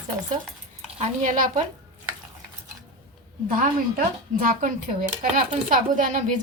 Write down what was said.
असं. आणि याला आपण 10 मिनटं झाकण ठेवूया, कारण आपण साबुदाणा भिजवून.